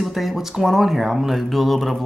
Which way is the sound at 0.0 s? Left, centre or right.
Centre.